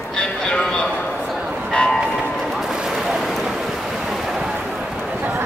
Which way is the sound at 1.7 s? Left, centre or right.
Centre.